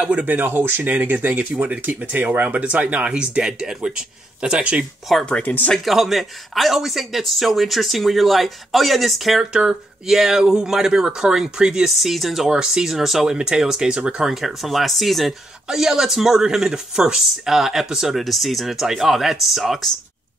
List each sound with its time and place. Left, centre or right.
0.0 s speech: right
5.4 s speech: left
5.9 s speech: centre
9.4 s a man's voice: centre
12.0 s speech: centre
12.4 s a man's voice: centre
14.3 s a man's voice: centre
18.1 s speech: centre